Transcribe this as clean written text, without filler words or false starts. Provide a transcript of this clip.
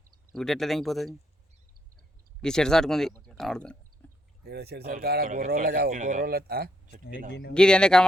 వీటి ఎట్లా తెంగిపోతుంది? ఈ చెట్టు సాటుకుంది కనబడుతుంది. గొర్రెల. గిది ఎందుకు?